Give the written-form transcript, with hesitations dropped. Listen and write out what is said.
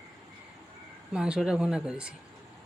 মাংসটা ভুনা করেছি।